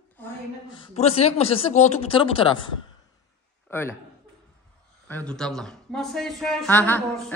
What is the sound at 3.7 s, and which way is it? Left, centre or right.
Speech, centre.